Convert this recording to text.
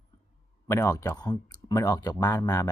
ไม่ได้ออกจากห้องไม่ได้ออกจากบ้านมา